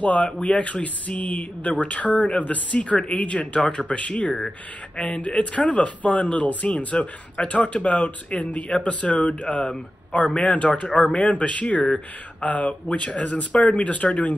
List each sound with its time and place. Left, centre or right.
0.0 s speech: left